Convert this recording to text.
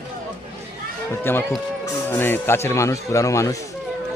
সত্যি আমার খুব মানে কাছের মানুষ, পুরানো মানুষ।